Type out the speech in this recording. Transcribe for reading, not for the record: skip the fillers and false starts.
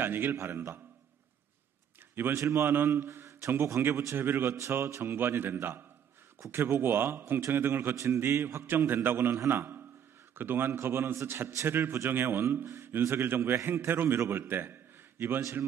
아니길 바란다. 이번 실무안은 정부 관계부처 협의를 거쳐 정부안이 된다. 국회 보고와 공청회 등을 거친 뒤 확정된다고는 하나 그동안 거버넌스 자체를 부정해온 윤석열 정부의 행태로 미뤄볼 때 이번 실무